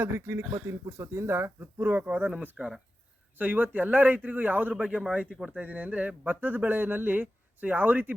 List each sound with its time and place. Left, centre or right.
0.0 s speech: right
2.6 s speech: centre
3.3 s speech: right